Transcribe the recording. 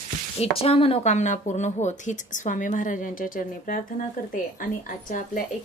इच्छा मनोकामना पूर्ण होत हीच स्वामी महाराजांच्या चरणी प्रार्थना करते आणि आजच्या आपल्या एक.